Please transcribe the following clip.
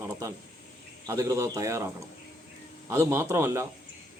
നടത്താൻ അധികൃതർ തയ്യാറാക്കണം. അതുമാത്രമല്ല,